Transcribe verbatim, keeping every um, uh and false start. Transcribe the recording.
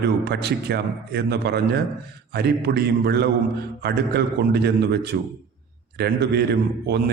വരൂ, ഭക്ഷിക്കാം എന്ന് പറഞ്ഞ് അരിപ്പൊടിയും വെള്ളവും അടുക്കൽ കൊണ്ടുചെന്നു വെച്ചു. രണ്ടുപേരും ഒന്നിച്ച്.